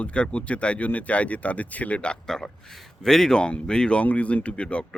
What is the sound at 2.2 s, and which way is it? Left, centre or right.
A man's voice, centre.